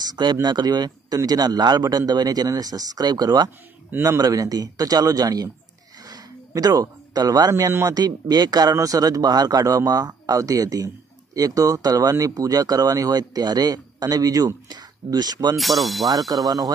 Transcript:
Subscribe ના કરી હોય તો નીચેના લાલ બટન દબાઈને ચેનલને સબસ્ક્રાઈબ કરવા નમ્ર વિનંતી. તો ચાલો જાણીએ મિત્રો, તલવાર મ્યાનમાંથી બે કારણોસર જ બહાર કાઢવામાં આવતી હતી. એક તો તલવારની પૂજા કરવાની હોય ત્યારે અને બીજું દુશ્મન પર વાર કરવાનો હોય.